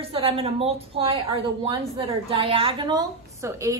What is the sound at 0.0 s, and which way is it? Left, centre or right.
A woman's voice, centre.